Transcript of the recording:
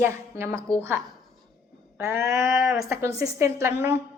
Nga makuha. Ah, basta consistent lang, no.